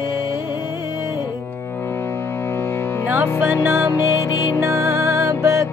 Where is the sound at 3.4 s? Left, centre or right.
Right.